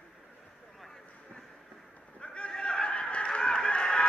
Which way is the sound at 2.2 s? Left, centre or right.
Left.